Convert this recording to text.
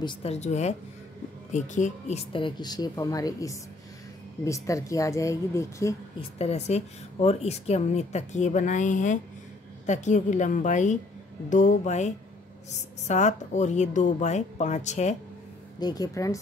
बिस्तर जो है देखिए इस तरह की शेप हमारे इस बिस्तर की आ जाएगी। देखिए इस तरह से। और इसके हमने तकिए बनाए हैं। तकियों की लंबाई 2 बाय 7 और ये 2 बाय 5 है। देखिए फ्रेंड्स।